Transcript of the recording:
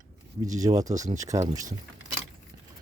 Bir civatasını çıkarmıştım.